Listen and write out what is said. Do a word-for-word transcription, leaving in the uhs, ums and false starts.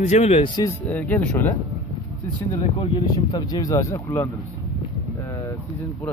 Cemil Bey, siz e, gelin şöyle. Siz şimdi rekor gelişim tabii ceviz ağacına kullandınız. E, sizin burası.